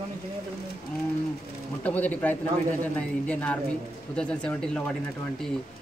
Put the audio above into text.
మొట్టమొదటి ప్రయత్నం ఏంటంటే నా ఇండియన్ ఆర్మీ 2017లో పడినటువంటి.